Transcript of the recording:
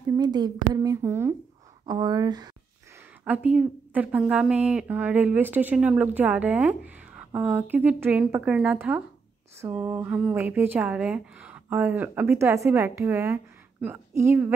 अभी मैं देवघर में हूँ और अभी दरभंगा में रेलवे स्टेशन हम लोग जा रहे हैं क्योंकि ट्रेन पकड़ना था, सो हम वहीं पे जा रहे हैं। और अभी तो ऐसे बैठे हुए हैं। ये।